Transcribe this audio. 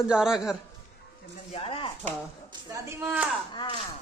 जा रहा है घर। चंदन जा रहा है? हाँ। दादी माँ। हाँ।